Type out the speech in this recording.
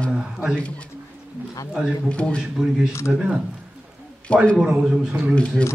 아직 못 보신 분이 계신다면 빨리 보라고 좀 서둘러 주세요.